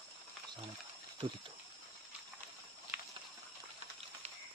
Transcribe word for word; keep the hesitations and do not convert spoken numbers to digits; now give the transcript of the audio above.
Sana dito, dito.